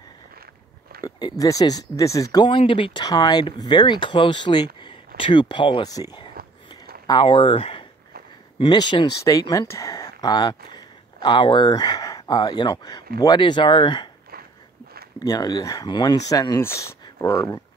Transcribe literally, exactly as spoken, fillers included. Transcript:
This is, this is going to be tied very closely to policy. Our mission statement, uh, our, uh, you know, what is our, you know, one sentence or